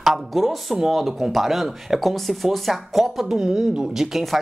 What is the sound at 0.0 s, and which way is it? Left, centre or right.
Speech, centre.